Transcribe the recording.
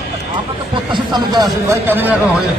আমরা তো প্রত্যাশিত তালিকায় আছি ভাই, ক্যান্ডিডেট এখন হয়ে।